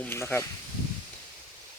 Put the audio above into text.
นะครับ